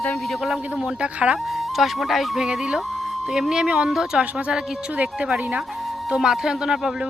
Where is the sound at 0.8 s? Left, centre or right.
Centre.